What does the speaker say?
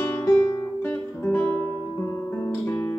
(no speech)